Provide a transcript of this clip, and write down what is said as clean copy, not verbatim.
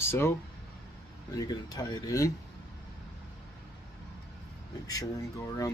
So, then you're going to tie it in. Make sure and go around.